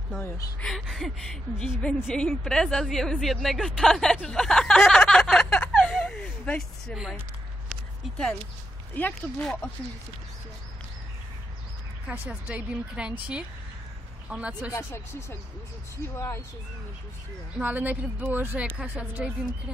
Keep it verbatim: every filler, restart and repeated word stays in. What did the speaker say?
No już. Dziś będzie impreza, zjemy z jednego talerza. Weź trzymaj. I ten. Jak to było o tym, że cię puściła? Kasia z J Bim kręci. Ona coś... Kasia Krzysiek rzuciła i się z nimi puściła. No ale najpierw było, że Kasia z J Bim kręci.